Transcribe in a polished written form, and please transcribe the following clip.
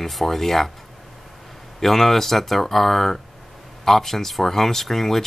For the app. You'll notice that there are options for home screen widgets.